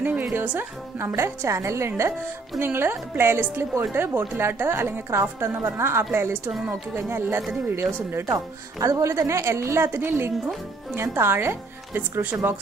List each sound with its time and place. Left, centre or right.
0.5 s a woman's voice: right
8.3 s a woman's voice: right